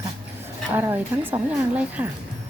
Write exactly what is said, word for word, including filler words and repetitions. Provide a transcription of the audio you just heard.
ค่ะ อร่อยทั้งสองอย่างเลยค่ะ